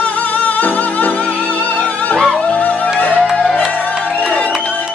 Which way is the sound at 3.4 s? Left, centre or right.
Centre.